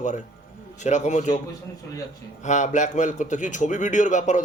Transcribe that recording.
পারে, সেরকমও যোগ। পজিশনে চলে যাচ্ছে। হ্যাঁ, ব্ল্যাকমেল করতে, কিছু ছবি ভিডিওর ব্যাপারও।